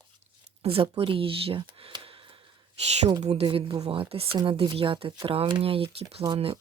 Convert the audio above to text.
Запоріжжя. Що буде відбуватися на 9 травня, які плани?